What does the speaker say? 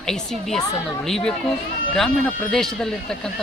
ICDS ಅನ್ನು ಉಳಿಬೇಕು. ಗ್ರಾಮೀಣ ಪ್ರದೇಶದಲ್ಲಿರ್ತಕ್ಕಂಥ.